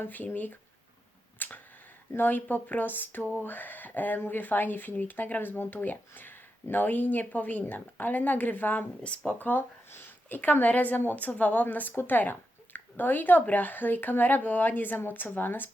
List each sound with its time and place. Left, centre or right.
0.0 s speech: left
1.4 s a sound: left
2.1 s speech: left